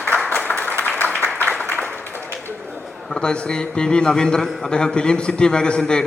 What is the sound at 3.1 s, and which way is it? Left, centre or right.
A man's voice, centre.